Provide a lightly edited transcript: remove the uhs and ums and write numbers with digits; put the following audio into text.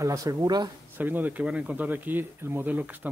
A la segura, sabiendo de que van a encontrar aquí el modelo que están.